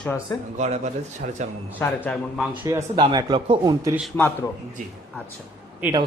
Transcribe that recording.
আছে? গড় এভারেজ 4.5 মণ। 4.5 মণ মাংসই আছে, দাম 1,29,000 মাত্র। জি। আচ্ছা, এটাও।